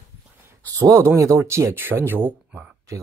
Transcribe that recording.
所有东西都是借全球啊这个。